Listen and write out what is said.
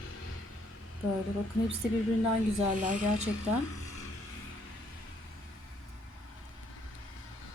Böyle bakın, hepsi birbirinden güzeller gerçekten.